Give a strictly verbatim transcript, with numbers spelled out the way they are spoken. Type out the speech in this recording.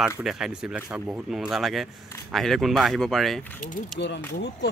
পাৰ্কটো দেখাই দিছোঁ। এইবিলাক চাওক, বহুত মজা লাগে। আহিলে কোনোবা আহিব পাৰে। বহুত গৰম, বহুত।